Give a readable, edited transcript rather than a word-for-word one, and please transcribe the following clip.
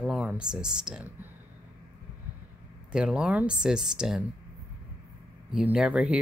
Alarm system. The alarm system, you never hear.